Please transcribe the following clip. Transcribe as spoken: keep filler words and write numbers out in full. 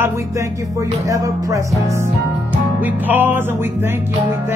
We thank you for your ever presence. We pause and we thank you. We thank